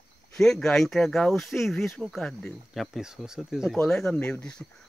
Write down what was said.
Chegar, entregar o serviço pro Cardeu. Já pensou, seu Tizil? Um colega meu disse,